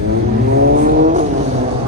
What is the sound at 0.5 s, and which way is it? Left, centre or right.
Vehicle, right.